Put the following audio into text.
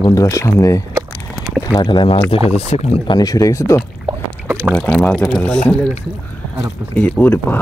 বন্ধুরা সামনে ঠেলায় ঠেলায় মাছ দেখা যাচ্ছে, কারণ পানি সরে গেছে তো, মাছ দেখা যাচ্ছে। ওরে।